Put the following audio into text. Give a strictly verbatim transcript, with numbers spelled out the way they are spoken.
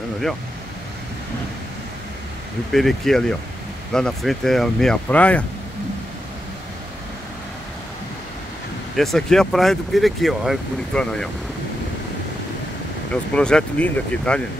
Ali, ó. E o Perequê ali, ó. Lá na frente é a meia praia. Essa aqui é a praia do Perequê, ó. Olha que bonitona aí, ó. Tem uns projetos lindos aqui, tá, gente?